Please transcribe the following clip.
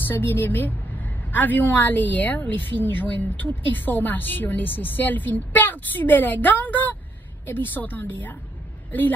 Sè byeneme, avyon an ale yè, li fin jwenn tout enfòmasyon nesesè, li fin pètibe lè gang, epi sa w tande a, li.